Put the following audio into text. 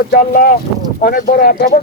আল্লাহ অনেক বড়।